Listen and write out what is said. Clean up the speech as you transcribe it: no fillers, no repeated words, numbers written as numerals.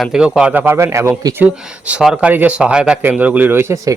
থেকেও করাতে পারবেন এবং কিছু সরকারি যে সহায়তা কেন্দ্রগুলি রয়েছে।